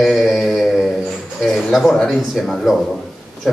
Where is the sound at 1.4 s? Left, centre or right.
Centre.